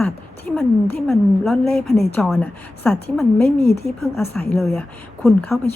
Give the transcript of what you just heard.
สัตว์ที่มันล่อนเล่พเนจรอ่ะ สัตว์ที่มันไม่มีที่พึ่งอาศัยเลยอ่ะ คุณเข้าไป